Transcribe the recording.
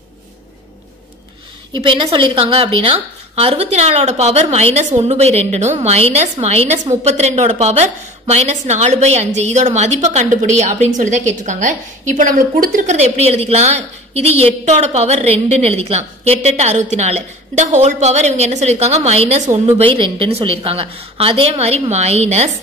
இப்போ என்ன சொல்லியிருக்காங்க அப்படின்னா 64ஓட பவர் -1/2 மைனஸ் மைனஸ் 32ஓட பவர் -4/5 இதோட மதிப்பை கண்டுபிடி அப்படின்னு சொல்லி தான் கேட்டிருக்காங்க. இப்போ நம்மளுக்கு கொடுத்துருக்கிறத எப்படி எழுதிக்கலாம்? இது 8ஓட பவர் 2ன்னு எழுதிக்கலாம். 8 8 64. இந்த ஹோல் பவர் இவங்க என்ன சொல்லியிருக்காங்க? -1/2ன்னு சொல்லியிருக்காங்க. அதே மாதிரி மைனஸ்.